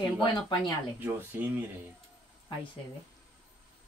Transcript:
En buenos pañales. Yo sí, mire. Ahí se ve.